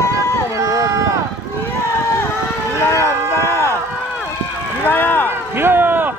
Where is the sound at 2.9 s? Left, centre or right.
Left.